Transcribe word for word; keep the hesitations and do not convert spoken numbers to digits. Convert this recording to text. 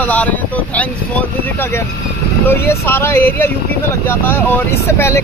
आ रहे हैं, तो thanks for visit again. तो ये सारा area U P में लग जाता है और इससे पहले।